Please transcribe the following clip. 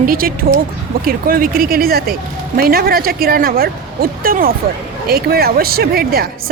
भेंडीची ठोक व किरकोळ विक्री केली जाते. महिनाभराच्या किराणावर उत्तम ऑफर. एक वेळ अवश्य भेट द्या.